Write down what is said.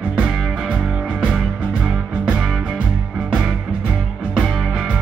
(no speech)